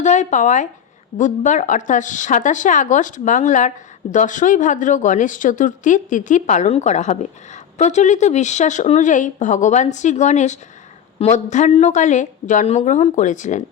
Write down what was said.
উদয় পাওয়ায় বুধবার অর্থাৎ 27শে আগস্ট বাংলার 10ই ভাদ্র গণেশ চতুর্থী তিথি পালন করা হবে। প্রচলিত বিশ্বাস অনুযায়ী ভগবান শ্রী গণেশ মধ্যাহ্নকালে জন্মগ্রহণ করেছিলেন।